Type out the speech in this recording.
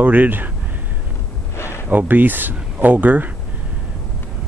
Bloated, obese ogre.